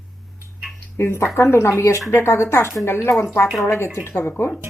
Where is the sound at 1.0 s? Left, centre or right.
Left.